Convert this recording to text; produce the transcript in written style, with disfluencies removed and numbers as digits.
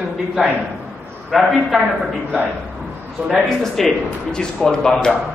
Decline, rapid kind of a decline. So that is the state which is called Bhanga.